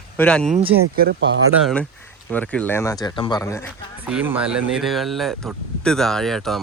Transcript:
ഒരു 5 ഏക്കർ പാടാണ് ഇവർക്കുള്ളതെന്നാ ചേട്ടൻ പറഞ്ഞത്. ഈ മലനിരകളിലെ തൊട്ട് താഴെയാട്ടോ.